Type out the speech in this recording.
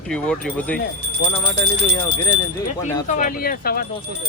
બોટિયું બધું કોના માટે લીધું? અહીંયા ઘરે જઈને જોયું કોને આપશો. 300 वाली है, 225.